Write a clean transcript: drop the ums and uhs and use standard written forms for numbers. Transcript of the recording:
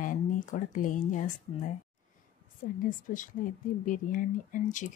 అన్నీ కూడా క్లీన్ చేస్తుంది. సండే స్పెషల్ అయితే బిర్యానీ అండ్ చికెన్.